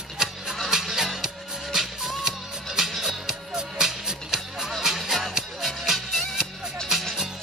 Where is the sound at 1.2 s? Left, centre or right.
Centre.